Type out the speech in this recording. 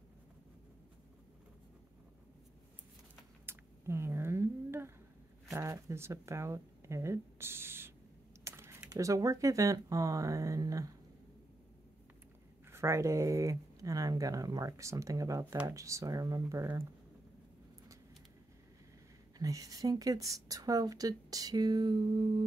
And that is about it. There's a work event on Friday, and I'm gonna mark something about that just so I remember. And I think it's 12 to 2.